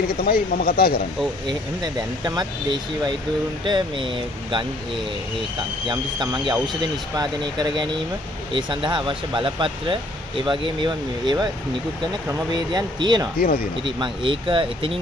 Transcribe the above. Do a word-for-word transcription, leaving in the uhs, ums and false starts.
එක තමයි මම කතා කරන්නේ. ඔව්, එහෙම දැන් දැනටමත් දේශීය වෛද්‍යවරුන්ට මේ ගන් ඒ ඒ යම්කිසි තමන්ගේ ඖෂධ නිෂ්පාදනය කර ගැනීම, ඒ සඳහා අවශ්‍ය බලපත්‍ර, ඒ වගේම ඒවා ඒවා නිකුත් කරන ක්‍රමවේදයන් තියෙනවා. තියෙනවා තියෙනවා. ඉතින් මං ඒක එතනින්.